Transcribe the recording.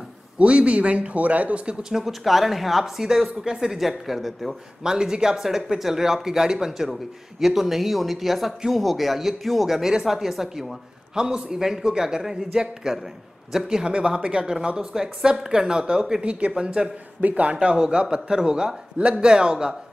कोई भी इवेंट हो रहा है तो उसके कुछ ना कुछ कारण है, आप सीधा ही उसको कैसे रिजेक्ट कर देते हो। मान लीजिए कि आप सड़क पे चल रहे हो, आपकी गाड़ी पंचर हो गई, ये तो नहीं होनी थी, ऐसा क्यों हो गया, ये क्यों हो गया, मेरे साथ ही ऐसा क्यों हुआ। हम उस इवेंट को क्या कर रहे हैं, रिजेक्ट कर रहे हैं, जबकि हमें वहां पे क्या करना होता है, उसको एक्सेप्ट करना होता है कि ठीक है पंचर भी कांटा होगा, पत्थर होगा, लग गया होगा।